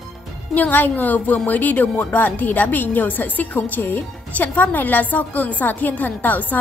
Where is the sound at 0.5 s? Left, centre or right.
Left.